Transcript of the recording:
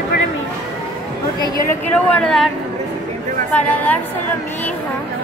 Para mí, porque yo lo quiero guardar para dárselo a mi hijo.